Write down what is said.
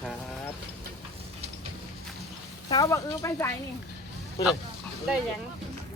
ครับ สาวบักอื้อไปใส่นี่ ได้หยัง